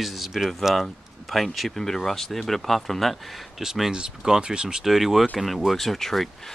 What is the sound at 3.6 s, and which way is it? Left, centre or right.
Speech, centre.